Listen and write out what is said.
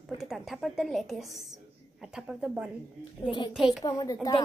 Put it on top of the lettuce, on top of the bun. And then you take, and then